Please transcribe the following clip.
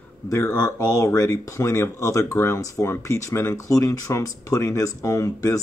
There are already plenty of other grounds for impeachment, including Trump's putting his own business